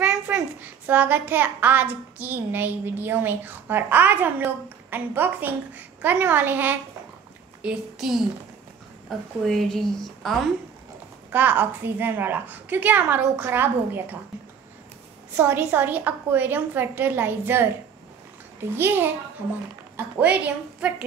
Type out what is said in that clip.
Friends, स्वागत है आज की नई वीडियो में। और आज हम लोग अनबॉक्सिंग करने वाले हैं इसकी एक्वेरियम का ऑक्सीजन वाला, क्योंकि हमारा वो ख़राब हो गया था। Sorry, aquarium fertiliser. तो ये है हमारा एक्वेरियम।